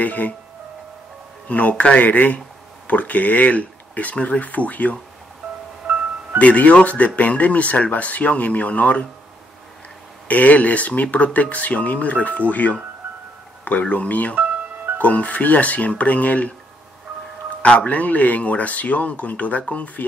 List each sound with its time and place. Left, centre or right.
0.0 s speech: left
1.5 s speech: left
6.3 s speech: left
10.2 s speech: left
14.3 s music: right
15.0 s speech: left
17.6 s speech: left